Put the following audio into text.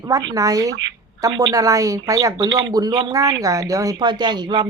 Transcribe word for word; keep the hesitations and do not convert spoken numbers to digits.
วัดไหนตำบลอะไรใครอยากไปร่วมบุญร่วมงานก็เดี๋ยวให้พ่อแจ้งอีกรอบ